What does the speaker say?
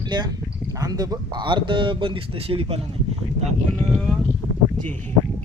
आपल्या अर्ध बंदिस्त शेळीपालन आहे, तर आपण जे हे.